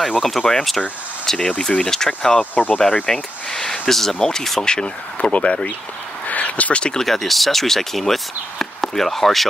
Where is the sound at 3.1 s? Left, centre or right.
Centre.